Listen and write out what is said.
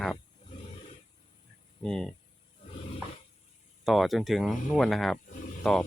ครับ นี่ ต่อจนถึงนู่นนะครับ ต่อ